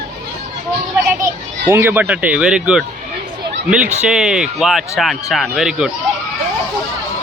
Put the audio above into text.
पोंगे बटाटे, very good. Milkshake, वा, छान छान, व्हेरी गुड.